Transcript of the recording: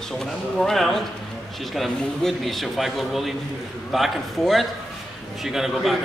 So when I move around, she's going to move with me. So if I go really back and forth, she's going to go back.